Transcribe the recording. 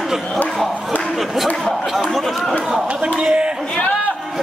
元木。